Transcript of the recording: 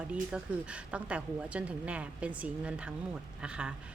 ก็คือตั้งแต่หัวจนถึงแหนบเป็นสีเงินทั้งหมดนะคะ